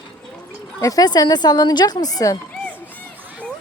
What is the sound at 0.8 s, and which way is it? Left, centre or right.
Speech, left.